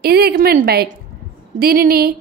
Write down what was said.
ఇది recommend bike. దీనిని